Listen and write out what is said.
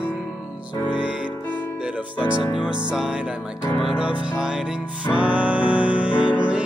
Read that if luck's on your side, I might come out of hiding finally.